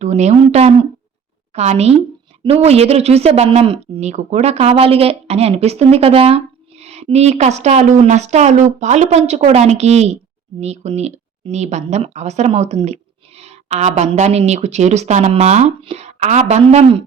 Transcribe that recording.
ఉంటాను. కానీ నువ్వు ఎదురు చూసే బంధం నీకు కూడా కావాలి అని అనిపిస్తుంది కదా. నీ కష్టాలు నష్టాలు పాలు పంచుకోవడానికి నీకు నీ బంధం అవసరమవుతుంది. ఆ బంధాన్ని నీకు చేరుస్తానమ్మా. ఆ బంధం.